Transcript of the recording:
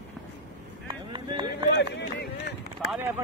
सारे।